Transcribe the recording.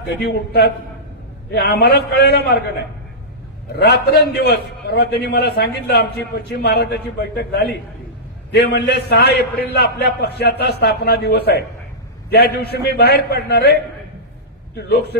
कधी उठतात हे आम्हालाच कळायला मार्ग नाही. रात्रंदिवस. परवा त्यांनी मला सांगितलं, आमची पश्चिम महाराष्ट्राची बैठक झाली, ते म्हणले 6 एप्रिलला आपल्या पक्षाचा स्थापना दिवस आहे, त्या दिवशी मी बाहेर पडणार आहे. लोकसभे.